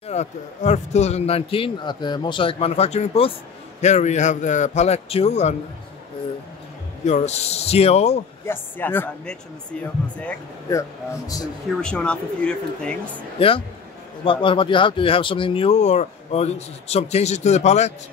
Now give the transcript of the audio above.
Here at ERRF 2019 at the Mosaic Manufacturing booth. Here we have the Palette 2 and your CEO. Yes, I'm Mitch, I'm the CEO of Mosaic. Yeah. So here we're showing off a few different things. Yeah. What do you have? Do you have something new or some changes to the palette?